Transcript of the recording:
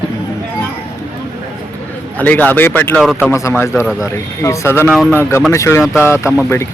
ಅಲ್ಲಿ ಈಗ ಅಭಯ್ ಪಾಟೀಲ್ ಅವರು ತಮ್ಮ ಸಮಾಜದವ್ರು ಅದಾರ. ಈ ಸದನವನ್ನು ಗಮನ ಸೆಳೆಯುವಂಥ ತಮ್ಮ ಬೇಡಿಕೆ.